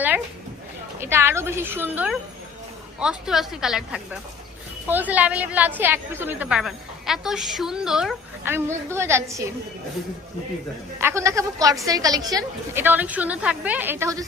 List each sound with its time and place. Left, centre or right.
1.0 s a woman's voice: centre
11.0 s a woman's voice: centre